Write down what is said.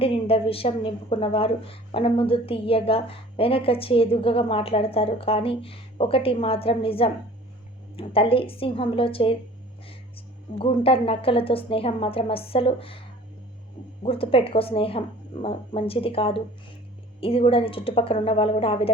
నిండా విషం నింపుకున్న వారు మన ముందు తీయగా, వెనక చేదుగా మాట్లాడతారు. కానీ ఒకటి మాత్రం నిజం తల్లి, సింహంలో గుంట నక్కలతో స్నేహం మాత్రం అస్సలు గుర్తుపెట్టుకో, స్నేహం మంచిది కాదు. ఇది కూడా నీ చుట్టుపక్కల ఉన్న వాళ్ళు కూడా ఆ విధంగా.